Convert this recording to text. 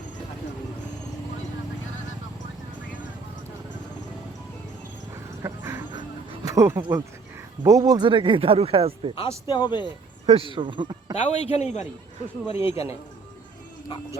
বউ বলছে নাকি দারু খায় আসতে? আসতে হবে। তাও এইখানেই বাড়ি, শ্বশুর বাড়ি এইখানে।